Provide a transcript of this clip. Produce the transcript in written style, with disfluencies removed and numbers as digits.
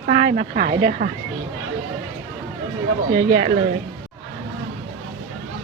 ป้ายมาขายด้วยค่ะ เยอะแยะเลย